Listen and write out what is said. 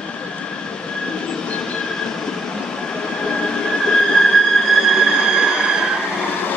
(no speech)